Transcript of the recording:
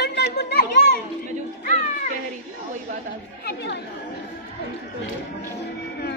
मैं जो कह रही थी वही बात आज।